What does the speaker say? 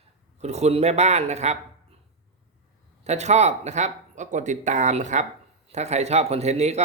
คุณแม่บ้านนะครับ ถ้าชอบนะครับก็กดติดตามนะครับ ถ้าใครชอบคอนเทนต์นี้ก็